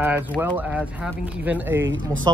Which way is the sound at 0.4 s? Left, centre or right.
Centre.